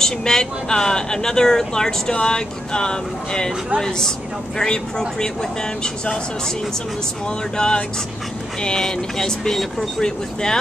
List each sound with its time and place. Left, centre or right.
0.0 s speech: centre
7.5 s speech: centre